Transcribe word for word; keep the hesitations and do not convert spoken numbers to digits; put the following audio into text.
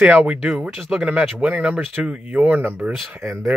See how we do. We're just looking to match winning numbers to your numbers, and there.